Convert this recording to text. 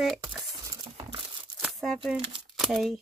6, 7, 8.